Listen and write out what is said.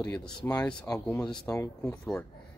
Mas algumas estão com flor.